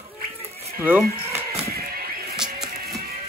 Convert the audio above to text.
Belum.